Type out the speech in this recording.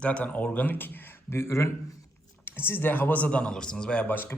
Zaten organik bir ürün. Siz de Havaza'dan alırsınız veya başka.